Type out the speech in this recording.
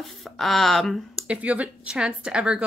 If you have a chance to ever go